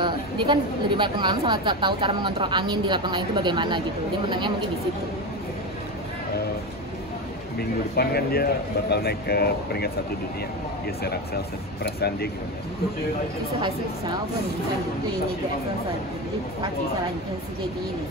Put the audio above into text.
Dia kan lebih banyak pengalaman sama tahu cara mengontrol angin di lapangan itu bagaimana gitu. Dia menangnya mungkin di situ. Minggu depan kan dia bakal naik ke peringkat satu dunia, geser Axelsen. Perasaan dia gimana? 就是还是想要问你一下，你对那个 Axelsen 一发接下来你变世界第一名。